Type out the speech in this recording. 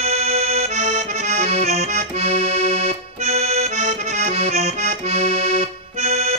(no speech)